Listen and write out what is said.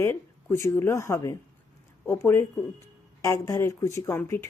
কুচিগুলো হবে। ওপরের এক ধারের কুচি কমপ্লিট।